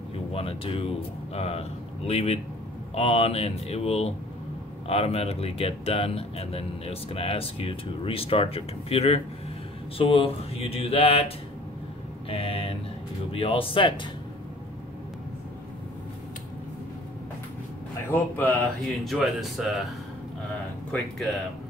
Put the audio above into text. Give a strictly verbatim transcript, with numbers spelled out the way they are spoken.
You wanna do, uh, leave it on and it will automatically get done, and then it's gonna ask you to restart your computer. So you do that and you'll be all set. I hope uh, you enjoy this uh, uh, quick uh,